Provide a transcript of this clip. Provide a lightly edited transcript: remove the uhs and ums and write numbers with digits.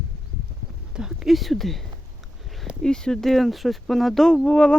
Так, і сюди. І сюди он щось понадовбувала.